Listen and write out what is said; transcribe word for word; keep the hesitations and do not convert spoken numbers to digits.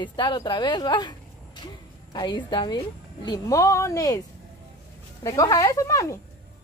Estar otra vez, va. Ahí está, miren. Limones. Recoja eso, mami.